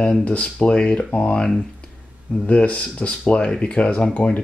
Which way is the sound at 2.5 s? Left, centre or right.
Left.